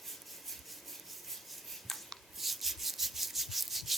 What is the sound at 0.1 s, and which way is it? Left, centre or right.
Rub, centre.